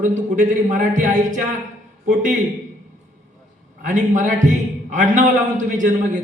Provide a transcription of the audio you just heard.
परंतु कुठेतरी मराठी आईच्या पोटी आणि मराठी आडनाव लावून तुम्ही जन्म घेतला.